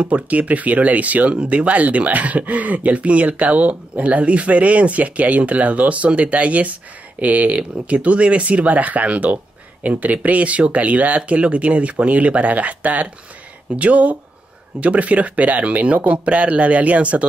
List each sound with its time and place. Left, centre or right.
0.0 s speech: right